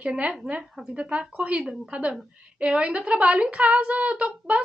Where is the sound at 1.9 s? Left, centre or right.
Centre.